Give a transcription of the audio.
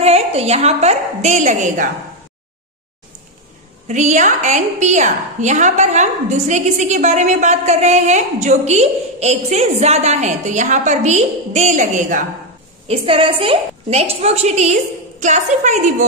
है तो यहाँ पर दे लगेगा। रिया एंड पिया, यहाँ पर हम दूसरे किसी के बारे में बात कर रहे हैं जो कि एक से ज्यादा है, तो यहाँ पर भी दे लगेगा। इस तरह से next worksheet is classify the.